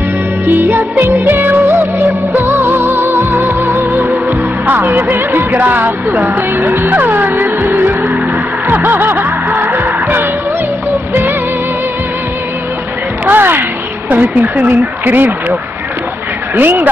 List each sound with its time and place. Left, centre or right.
0.5 s music: right
13.2 s a sound: right
14.2 s speech: right
16.5 s speech: right